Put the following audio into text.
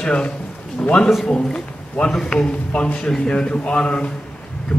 A wonderful, wonderful function here to honor.